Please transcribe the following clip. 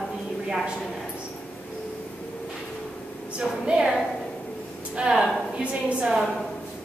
The reaction event. So from there, using some